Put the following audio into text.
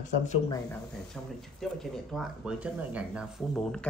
Samsung này là có thể xem được trực tiếp ở trên điện thoại với chất lượng hình ảnh là Full 4K.